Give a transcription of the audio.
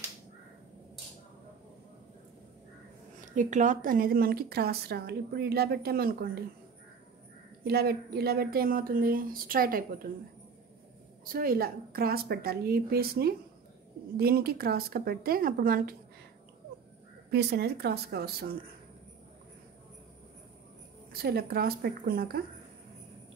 ఈ క్లాత్ అనేది మనకి క్రాస్ రావాలి. ఇప్పుడు ఇలా పెట్టామనుకోండి, ఇలా పెడితే ఏమవుతుంది, స్ట్రైట్ అయిపోతుంది. సో ఇలా క్రాస్ పెట్టాలి. ఈ పీస్ని దీనికి క్రాస్గా పెడితే అప్పుడు మనకి పీస్ అనేది క్రాస్గా వస్తుంది. సో ఇలా క్రాస్ పెట్టుకున్నాక